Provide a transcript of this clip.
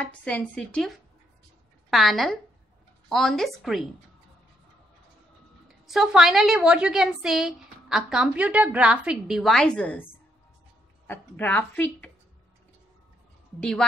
Touch sensitive panel on the screen. So finally, what you can say, a computer graphic devices, a graphic device.